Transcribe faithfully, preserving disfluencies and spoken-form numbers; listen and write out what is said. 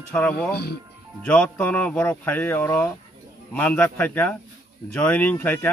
Chorabo jotono borok phai oro manjak phaika joining khlaika.